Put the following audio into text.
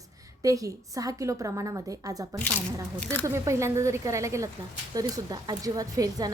तेही 6 किलो प्रमाणामध्ये आज आपण पाहणार आहोत. जर तुम्ही पहिल्यांदा जरी करायला गेलात ना तरीसुद्धा अजिबात फेल जाणार.